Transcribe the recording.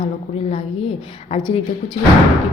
ভালো করে লাগিয়ে আর যেদিকটা কুচি কুচি করে।